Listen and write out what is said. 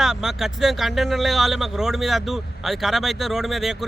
మాకు ఖచ్చితంగా కంటైనర్లే కావాలి, మాకు రోడ్డు మీద వద్దు, అది ఖరాబ్ అయితే రోడ్డు మీద ఎక్కువ.